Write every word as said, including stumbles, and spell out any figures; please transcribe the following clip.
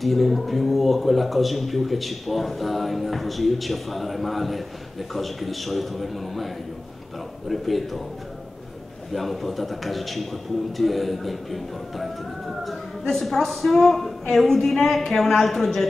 In più o quella cosa in più che ci porta a innervosirci, a fare male le cose che di solito vengono meglio. Però, ripeto, abbiamo portato a casa cinque punti ed è il più importante di tutti. Adesso il prossimo è Udine, che è un altro oggetto.